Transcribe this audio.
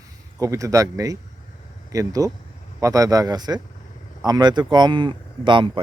কপিতে দাগ নেই, কিন্তু পাতায় দাগ আছে। আমরা এতে কম দাম পাই।